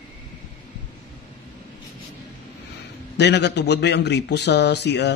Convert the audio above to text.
Dahil nagatubod bay ang gripo sa CR.